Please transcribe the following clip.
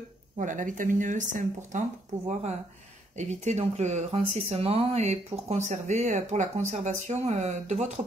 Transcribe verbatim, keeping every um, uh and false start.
Voilà, la vitamine E, c'est important pour pouvoir euh, éviter donc le rancissement et pour conserver, pour la conservation euh, de votre